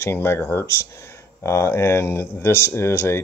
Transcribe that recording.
megahertz. And this is a